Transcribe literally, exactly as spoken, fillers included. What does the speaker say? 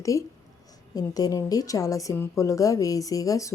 ఇంతేనండి, చాలా సింపుల్గా ఈజీగా.